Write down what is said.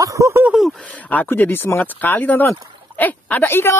Aku jadi semangat sekali teman-teman. Ada ikan.